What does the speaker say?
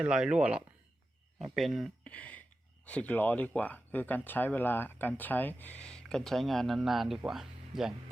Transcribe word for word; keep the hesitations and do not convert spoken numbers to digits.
รอยรั่วหรอก มันเป็น สึกหรอดีกว่า คือการใช้เวลาการใช้ การใช้งานนานๆดีกว่า อย่าง